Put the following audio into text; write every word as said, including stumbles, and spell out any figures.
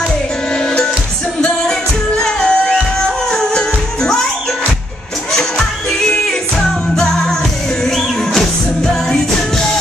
Somebody to love. What? I need somebody, somebody to love.